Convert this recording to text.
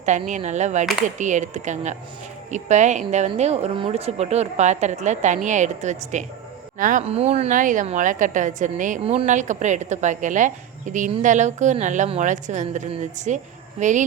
தண்ணியை நல்லா வடிகட்டி எடுத்துக்கோங்க. இப்போ இந்த வந்து ஒரு முடிச்சு போட்டு ஒரு பாத்திரத்தில் தனியாக எடுத்து வச்சிட்டேன். நான் 3 நாள் இதை முளைக்கட்ட வச்சுருந்தேன். 3 நாளுக்கு அப்புறம் எடுத்து பார்க்கல இது இந்த அளவுக்கு நல்லா முளைச்சி வந்துருந்துச்சு. வெளியில்.